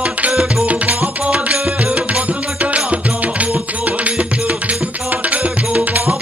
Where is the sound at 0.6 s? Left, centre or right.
Right.